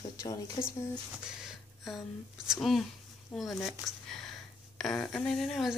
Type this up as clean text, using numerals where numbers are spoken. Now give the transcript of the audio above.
A jolly Christmas. All the next. And I don't know, as